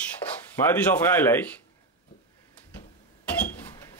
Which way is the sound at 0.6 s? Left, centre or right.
Centre.